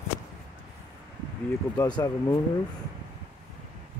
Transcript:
Vehicle does have a moonroof.